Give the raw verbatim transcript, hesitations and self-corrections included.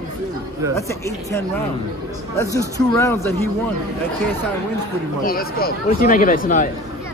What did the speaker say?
Yeah. That's an eight ten round. That's just two rounds that he won. That K S I wins pretty much. Let's go. What did you make of it tonight?